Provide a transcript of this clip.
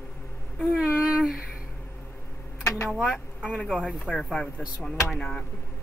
You know what? I'm going to go ahead and clarify with this one. Why not?